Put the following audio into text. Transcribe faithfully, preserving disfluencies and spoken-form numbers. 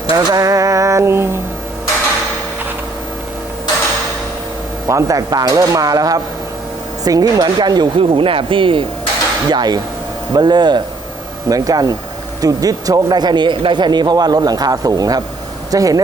แฟน ความแตกต่างเริ่มมาแล้วครับ สิ่งที่เหมือนกันอยู่คือหูแหนบที่ ใหญ่เบ้อเร่อ เหมือนกันจุดยึดโช้คได้แค่นี้ได้แค่นี้เพราะว่ารถหลังคาสูงครับ จะเห็น